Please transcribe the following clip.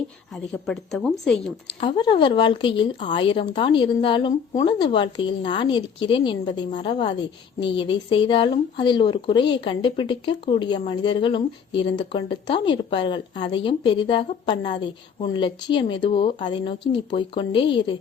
அதிகப்படுத்தவும் செய்யும். அவரவர் வாழ்க்கையில் ஆயிரம் தான் இருந்தாலும் உனது வாழ்க்கையில் நான் இருக்கிறேன் என்பதை மறவாதே. நீ எதை செய்தாலும் அதில் ஒரு குறையை கண்டுபிடிக்க கூடிய மனிதர்களும் இருந்து கொண்டு தான் இருப்பார்கள். அதையும் பெரிதாக பண்ணாதே. உன் லட்சியம் எதுவோ அதை நோக்கி நீ போய்க்கொண்டே இரு.